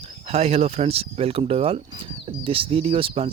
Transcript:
Hi, hello friends, welcome to all. This video sponsor.